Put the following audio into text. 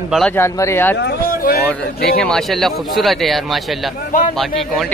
बड़ा जानवर है यार, और देखें माशाल्लाह खूबसूरत है यार माशाल्लाह। बाकी।